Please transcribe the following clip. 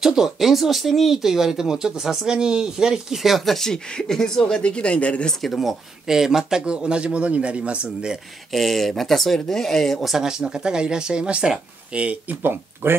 ちょっと演奏してみーと言われても、ちょっとさすがに左利きで私演奏ができないんであれですけども、全く同じものになりますんで、またそれでね、お探しの方がいらっしゃいましたら、一本ご連